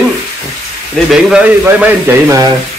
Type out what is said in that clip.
Đi biển với mấy anh chị mà.